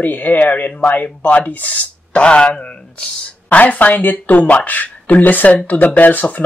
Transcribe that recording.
Hair in my body stands. I find it too much to listen to the bells of